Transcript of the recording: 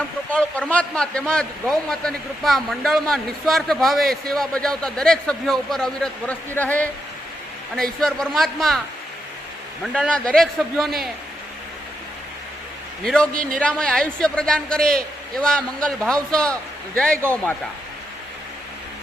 કૃપાળુ પરમાત્મા તેમજ ગૌ માતાની કૃપા મંડળમાં નિસ્વાર્થ ભાવે સેવા બજાવતા દરેક સભ્યો ઉપર અવિરત વરસતી રહે અને ઈશ્વર પરમાત્મા મંડળના દરેક સભ્યોને નિરોગી નિરામય આયુષ્ય પ્રદાન કરે એવા મંગલ ભાવ. જય ગૌ માતા.